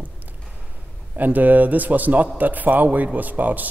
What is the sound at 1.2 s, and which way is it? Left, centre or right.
A man's voice, right.